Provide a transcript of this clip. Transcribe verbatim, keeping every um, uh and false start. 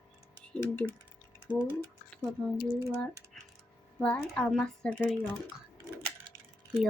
Şimdi bu turuncu var, var ama sarı yok. Yok.